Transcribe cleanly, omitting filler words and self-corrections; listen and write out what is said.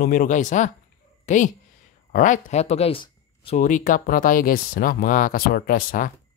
Numero guys ha. Okay. Alright, heto guys. So recap muna tayo guys, no, mga kaswertres ha.